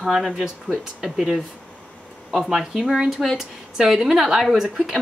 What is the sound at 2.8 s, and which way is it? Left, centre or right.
A woman's voice, centre.